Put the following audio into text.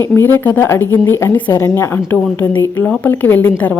మీరే కదా అడిగింది అని శరణ్య అంటూ ఉంటుంది. లోపలికి వెళ్ళిన తర్వాత.